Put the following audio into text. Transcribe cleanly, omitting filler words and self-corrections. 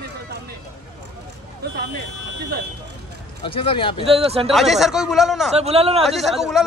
Akshay sir यहाँ पे। इधर इधर सेंटर। अजय सर को भी बुला लो ना। सर बुला लो ना। अजय सर को बुला।